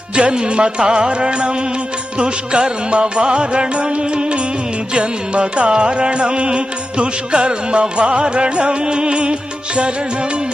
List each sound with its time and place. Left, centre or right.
0.2 s music: right